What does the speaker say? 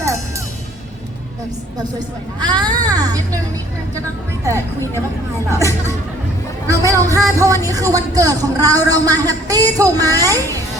แบบสวยๆนะ อ่า นิดนึงนิดนึงก็ต้องไม่แต่ Queen เนี่ยไม่เป็นไรหรอก เราไม่ร้องไห้เพราะวันนี้คือวันเกิดของเราเรามา happy ถูกไหม